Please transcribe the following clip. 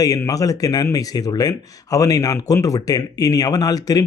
என் மகளுக்கு நன்மை செய்துள்ளேன். அவனை நான் கொன்றுவிட்டேன். இனி அவனால் திரும்பி.